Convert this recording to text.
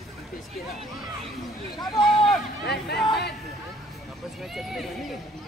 Sikit lah. Apa sengaja?